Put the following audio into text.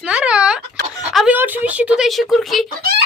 Nara! A wy oczywiście tutaj się kurki.